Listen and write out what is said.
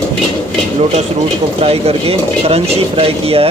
Lotus root को fry करके crunchy fry किया है।